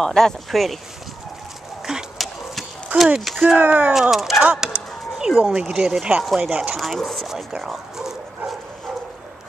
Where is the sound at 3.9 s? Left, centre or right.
Centre; by 6.8 s right.